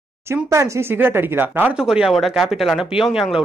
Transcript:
Chimpanzee cigarette அடிக்குதா? North கொரியாவோட கேபிட்டலான பியோங்யாங்ல.